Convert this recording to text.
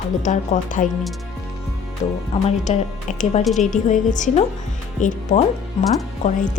তাহলে তো আর কথাই নেই। তো আমার এটা একেবারে রেডি হয়ে গেছিলো। এরপর মা কড়াইতে